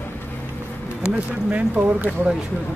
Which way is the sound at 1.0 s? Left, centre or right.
Centre.